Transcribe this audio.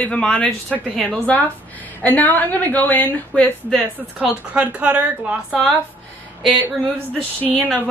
Leave them on, I just took the handles off. And now I'm gonna go in with this. It's called Krud Kutter Gloss Off. It removes the sheen of